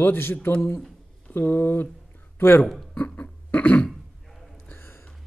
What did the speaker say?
Του έργου.